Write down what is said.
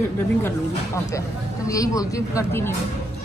Dubbing कर लूँगी। Okay, तुम यही बोलती हो, करती नहीं हो।